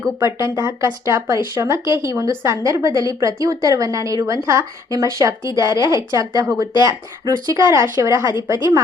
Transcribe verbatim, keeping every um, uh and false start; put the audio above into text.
ಪಟ್ಟಂತಹ ಕಷ್ಟ ಪರಿಶ್ರಮಕ್ಕೆ ಈ ಒಂದು ಸಂದರ್ಭದಲ್ಲಿ ಪ್ರತಿ ಉತ್ತರವನ್ನು ನೀಡುವಂತಹ ನಿಮ್ಮ ಶಕ್ತಿ, ಧೈರ್ಯ ಹೆಚ್ಚಾಗ್ತಾ ಹೋಗುತ್ತೆ. ವೃಶ್ಚಿಕ ರಾಶಿಯವರ ಅಧಿಪತಿ.